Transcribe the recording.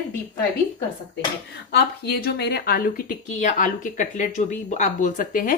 Deep fry भी कर सकते हैं। अब ये जो मेरे आलू की टिक्की या आलू के कटलेट जो भी आप बोल सकते हैं।